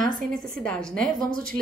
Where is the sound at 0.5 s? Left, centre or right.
Centre.